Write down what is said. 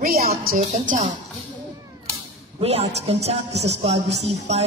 React to contact. React to contact is a squad received fire.